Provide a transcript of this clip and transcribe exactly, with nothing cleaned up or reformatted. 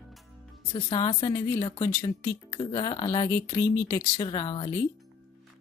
So sauce అనేది ఇలా కొంచెం థిక్గా అలాగే క్రీమీ టెక్స్చర్ రావాలి.